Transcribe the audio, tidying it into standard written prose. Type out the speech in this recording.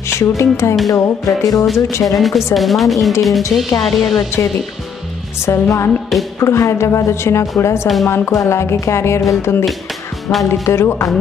Shooting టైంలో ప్రతిరోజు చరణ్కు సల్మాన్ ఇంటి నుంచే క్యారియర్ వచ్చేది. సల్మాన్ ఎప్పుడు హైదరాబాద్ వచ్చినా కూడా సల్మాన్కు అలాగే క్యారియర్ వెళ్తుంది. వాళ్ళిద్దరూ.